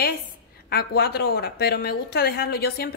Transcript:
A 4 horas, pero me gusta dejarlo, yo siempre.